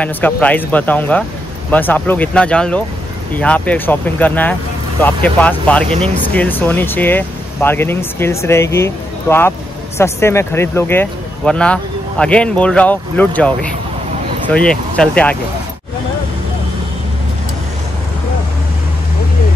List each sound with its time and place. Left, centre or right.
0.0 s speech: centre
5.9 s speech: centre
6.2 s speech: centre